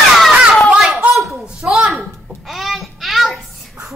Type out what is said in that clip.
My Uncle Shawnee. And out.